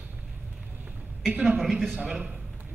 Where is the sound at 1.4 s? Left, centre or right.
Centre.